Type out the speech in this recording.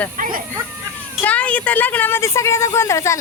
काय इथं लग्नामध्ये सगळ्याचा गोंधळ चालला.